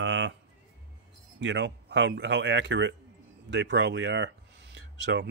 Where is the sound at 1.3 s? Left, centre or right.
Right.